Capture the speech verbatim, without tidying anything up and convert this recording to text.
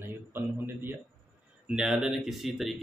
नहीं उत्पन्न होने दिया। न्यायालय ने किसी तरीके।